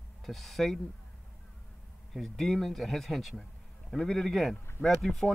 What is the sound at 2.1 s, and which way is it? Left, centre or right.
A man's voice, centre.